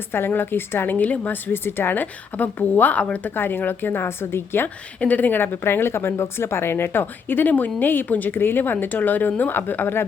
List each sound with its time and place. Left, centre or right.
0.1 s a woman's voice: left
3.3 s a woman's voice: left
4.9 s a woman's voice: left